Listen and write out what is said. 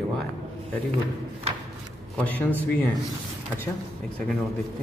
वाह, very good. Questions भी हैं। अच्छा एक सेकंड और देखते हैं।